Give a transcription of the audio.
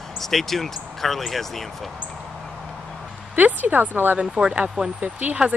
Stay tuned, Carly has the info. This 2011 Ford F-150 has a